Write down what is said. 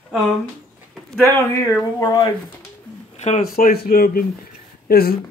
Down here where I kind of sliced it open is